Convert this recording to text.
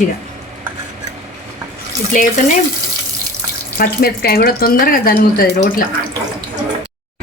ఇట్లా అయితేనే పచ్చిమిరపకాయ కూడా తొందరగా దనుగుతుంది రోట్ల.